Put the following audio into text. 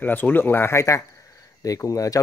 Là số lượng là 2 tạ để cùng trao.